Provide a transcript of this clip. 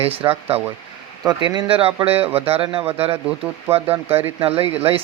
ભેંસ રાખતા હોય તો તેની અંદર આપણે વધારે ને વધારે દૂધ ઉત્પાદન કઈ રીતના લઈ.